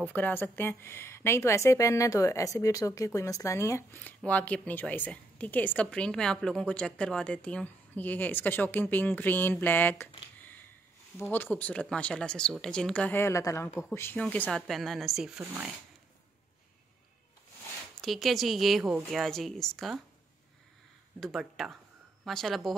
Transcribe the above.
करा सकते हैं, नहीं तो ऐसे पहनना है तो ऐसे भी it's okay, कोई मसला नहीं है, वो आपकी अपनी चॉइस है। ठीक है, इसका प्रिंट मैं आप लोगों को चेक करवा देती हूँ। ये है इसका shocking pink, green, black, बहुत खूबसूरत माशाल्लाह से सूट है। जिनका है अल्लाह ताला उनको खुशियों के साथ पहनना नसीब फरमाए। ठीक है जी, ये हो गया जी इसका दुपट्टा, माशाल्लाह बहुत।